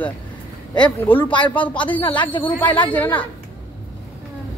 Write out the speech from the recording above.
এ গরুর পায়ের পা দিস না, লাগছে গরুর পায়ে লাগছে না। না।